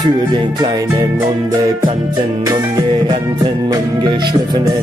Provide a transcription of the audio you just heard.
Für den kleinen Unbekannten, Ungerannten, Ungeschliffenen.